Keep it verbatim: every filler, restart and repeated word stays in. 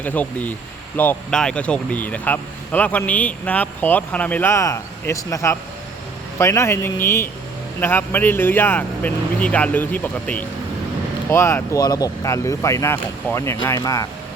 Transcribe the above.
ก็โชคดี ลอกได้ก็โชคดีนะครับสำหรับคันนี้นะครับ Porsche Panamera S นะครับ ไฟหน้าเห็นอย่างนี้นะครับ ไม่ได้รื้อยากเป็นวิธีการรื้อที่ปกติ เพราะว่าตัวระบบการรื้อไฟหน้าของพอร์ชเนี่ยง่ายมาก